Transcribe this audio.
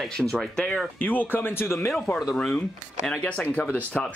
Sections right there. You will come into the middle part of the room, and I guess I can cover this top